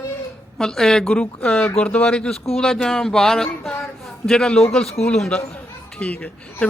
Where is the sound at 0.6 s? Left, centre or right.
Centre.